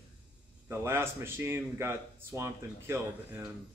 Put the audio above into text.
The last machine got swamped and killed, and